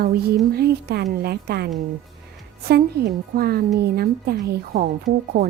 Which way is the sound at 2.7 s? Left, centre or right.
Right.